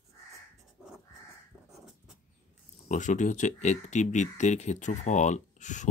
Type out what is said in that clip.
প্রশ্নটি হচ্ছে, একটি বৃত্তের ক্ষেত্রফল